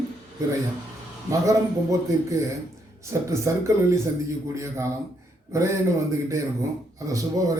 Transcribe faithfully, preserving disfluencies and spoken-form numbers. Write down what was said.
விரயம். மகரம் கும்பத்திற்கு சற்று சறுக்கல்களை சந்திக்கக்கூடிய காலம். விரயங்கள் வந்துக்கிட்டே இருக்கும். அதை சுப.